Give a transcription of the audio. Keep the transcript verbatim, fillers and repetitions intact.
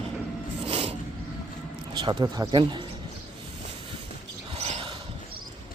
সাথে থাকেন।